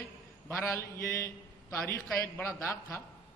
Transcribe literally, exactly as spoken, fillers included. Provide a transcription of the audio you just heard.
बहरहाल ये तारीख़ का एक बड़ा दाग था।